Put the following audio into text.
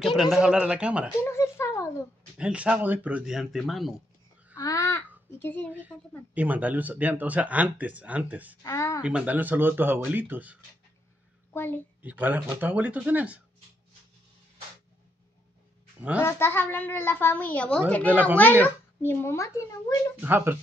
Que aprendas a hablar a la cámara. ¿Qué no es el sábado? Es el sábado, pero de antemano. Ah, ¿y qué significa antemano? Y mandarle un, o sea, antes. Ah. Y mandarle un saludo a tus abuelitos. ¿Cuáles? ¿Y cuántos abuelitos tenés? ¿Ah? Pero estás hablando de la familia. ¿Vos tenés de la abuelos? Familia. Mi mamá tiene abuelos. Ah, pero